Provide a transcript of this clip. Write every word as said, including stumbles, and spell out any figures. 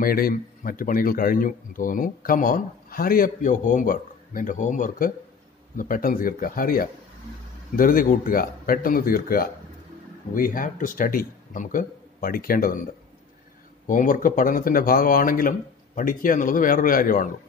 അമ്മയുടെയും മറ്റു പണികൾ കഴിഞ്ഞു എന്ന് തോന്നുന്നു. Come on, hurry up your homework. നിന്റെ ഹോംവർക്ക് ഒന്ന് പെട്ടെന്ന് തീർക്കുക. ഹറി അപ്പ്, ധൃതി കൂട്ടുക, പെട്ടെന്ന് തീർക്കുക. We have to study. നമുക്ക് പഠിക്കേണ്ടതുണ്ട്. ഹോംവർക്ക് പഠനത്തിന്റെ ഭാഗമാണെങ്കിലും പഠിക്കുക എന്നുള്ളത് വേറൊരു കാര്യമാണല്ലോ.